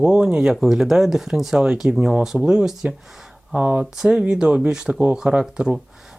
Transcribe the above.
Як виглядає диференціал, які в нього особливості. А це відео більш такого характеру.